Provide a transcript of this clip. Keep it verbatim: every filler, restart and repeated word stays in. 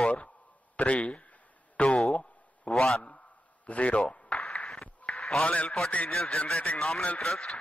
Four, three, two, one, zero. All L forty engines generating nominal thrust.